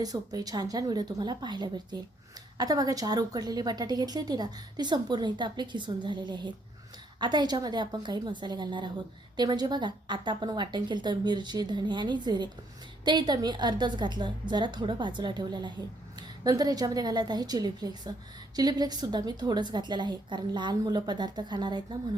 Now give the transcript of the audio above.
सोपे छान छान व्हिडिओ तुम्हाला पाहायला भेटतील. आता बघा, 4 उकडलेली बटाटे घेतली होती ना, ती संपूर्ण इथं आपले खिसून झालेले आहेत. आता याच्यामध्ये आपण काही मसाले घालणार आहोत. ते म्हणजे बघा, आता आपण वाटण केलं तर मिरची, धणे आणि जिरे, ते इथं मी अर्धच घातलं, जरा थोडं बाजूला ठेवलेलं आहे. नंतर याच्यामध्ये घालत आहे chilli flakes. Chilli फ्लेक्ससुद्धा मी थोडंच घातलेलं आहे, कारण लहान मुलं पदार्थ खाणार आहेत ना म्हणून.